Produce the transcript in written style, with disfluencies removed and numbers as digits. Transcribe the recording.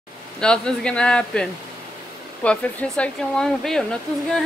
Nothing's gonna happen. But 15-second long video, nothing's gonna